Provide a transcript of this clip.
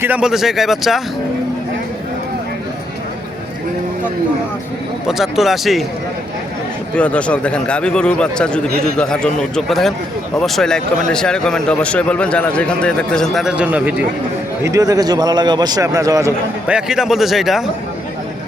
কী দাম বলতেছে গাই বাচ্চা? 75-80। প্রিয় দর্শক দেখেন, গাভী গরুর বাচ্চা যদি ভিডিও দেখার জন্য উদ্যোগ থাকেন অবশ্যই লাইক কমেন্টে শেয়ারে কমেন্ট অবশ্যই বলবেন। যারা যেখান থেকে দেখতেছেন তাদের জন্য ভিডিও দেখে যদি ভালো লাগে অবশ্যই আপনার যোগাযোগ। ভাইয়া কী দাম বলতেছে এটা?